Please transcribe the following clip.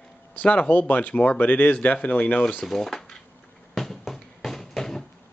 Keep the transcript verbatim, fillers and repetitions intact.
It's not a whole bunch more, but it is definitely noticeable.